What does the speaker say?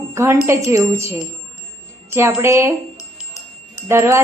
ઘંટ જેવું છે, જે આપણે દરવાજા.